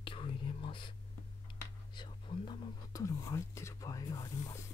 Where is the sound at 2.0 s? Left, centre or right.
Centre.